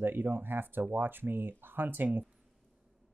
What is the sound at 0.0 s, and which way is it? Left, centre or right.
Speech, right.